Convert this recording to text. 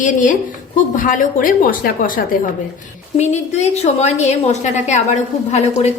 নিয়ে খুব ভালো করে মশলা কষাতে হবে। মিনিট দুয়েক সময় নিয়ে মশলাটাকে আবারও খুব ভালো করে